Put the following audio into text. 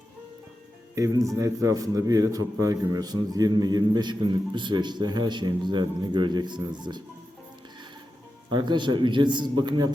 Evinizin etrafında bir yere toprağa gömüyorsunuz. 20-25 günlük bir süreçte her şeyin düzeldiğini göreceksinizdir. Arkadaşlar, ücretsiz bakım.